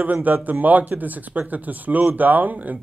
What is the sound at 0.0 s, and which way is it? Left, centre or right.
A man's voice, right.